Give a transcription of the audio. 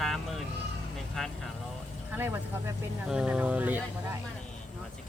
31,500 ครั้งแรกว่าจะเขาไปเป็นนะ เออ บ่ได้ แม่นว่าสิ